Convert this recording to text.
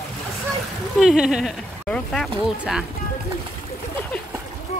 Of that water.